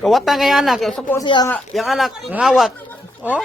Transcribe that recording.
Kawatan kay anak, suko siya nga, yang anak ngawat. Oh.